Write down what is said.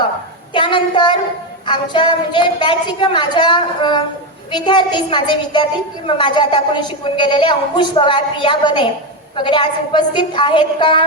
त्यानंतर आमच्या म्हणजे बॅचचे किंवा माझ्या विद्यार्थी, माझे विद्यार्थी किंवा माझ्या हाताकडून शिकून गेलेले अंकुश पवार, प्रिया बने वगैरे आज उपस्थित आहेत का?